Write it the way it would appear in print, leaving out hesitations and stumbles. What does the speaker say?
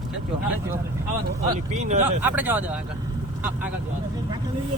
ખેંચો, ખેંચો. આવા દો. ઓલી પિન આપણે જવા દો આગળ. આગળ જવા દો.